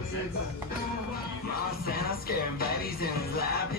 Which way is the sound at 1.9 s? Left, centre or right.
Left.